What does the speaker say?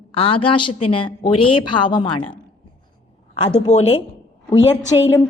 ആകാശത്തിന് ഒരേ ഭാവമാണ്. അതുപോലെ ഉയർച്ചയിലും.